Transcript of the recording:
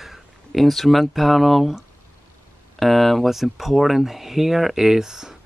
Instrument panel, and what's important here is